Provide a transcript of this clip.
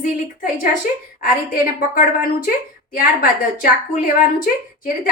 Easily થઈ જશે. આ રીતે એને પકડવાનું છે. ત્યારબાદ ચાકુ લેવાનું છે. જે રીતે.